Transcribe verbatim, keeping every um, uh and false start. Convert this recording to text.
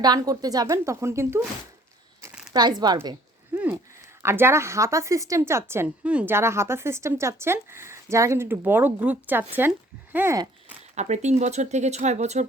ডান করতে যাবেন তখন কিন্তু প্রাইস বাড়বে। হুম, আর যারা হাতা সিস্টেম চাচ্ছেন, হুম, যারা হাতা সিস্টেম চাচ্ছেন, যারা কিন্তু একটু বড় গ্রুপ চাচ্ছেন, হ্যাঁ, আপনি তিন বছর থেকে ছয় বছর।